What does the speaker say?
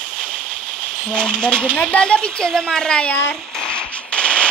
वो अंदर ग्रेनेड डाला, पीछे से मार रहा है यार।